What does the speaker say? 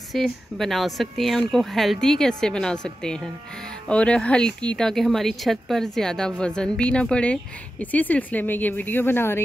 से बना सकते हैं, उनको हेल्दी कैसे बना सकते हैं और हल्की, ताकि हमारी छत पर ज़्यादा वज़न भी ना पड़े। इसी सिलसिले में ये वीडियो बना रही।